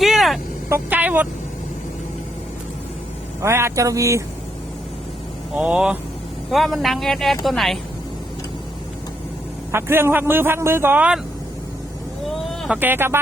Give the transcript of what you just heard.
กี้น่ะตกใจหมด ไอ้อาจารวี อ๋อ ว่ามันหนังแอดแอดตัวไหน พักเครื่องพักมือพักมือก่อน พอแกกลับบ้าน